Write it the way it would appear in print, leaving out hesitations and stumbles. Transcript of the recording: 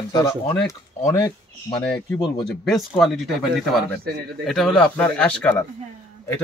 তারা অনেক অনেক মানে কি বলবো যে বেস্ট কোয়ালিটি টাইপের নিতে পারবেন। এটা হলো আপনার অ্যাশ কালার। এটা।